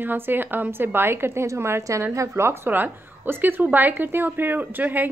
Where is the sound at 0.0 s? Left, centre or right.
Right.